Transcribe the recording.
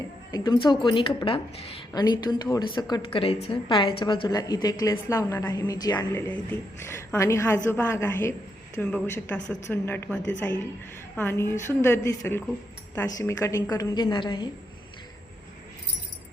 एकदम चौकोनी कपडा आणि इथून थोडंसं कट करायचं पायाच्या बाजूला. इथे एक लेस लावणार आहे मी जी आणलेली आहे ती. आणि हा जो भाग आहे तुम्ही बघू शकता, असं चुन्नटमध्ये जाईल आणि सुंदर दिसेल खूप. तर अशी मी कटिंग करून घेणार आहे.